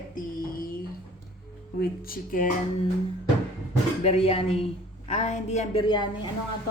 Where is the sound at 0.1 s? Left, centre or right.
Left.